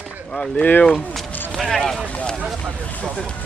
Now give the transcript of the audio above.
Valeu.